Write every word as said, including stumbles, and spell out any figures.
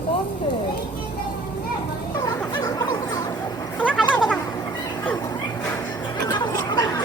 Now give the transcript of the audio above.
안 돼.